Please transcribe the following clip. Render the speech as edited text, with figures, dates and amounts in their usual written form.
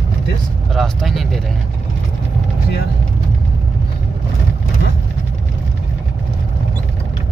रास्ता ही नहीं दे रहे हैं। यार।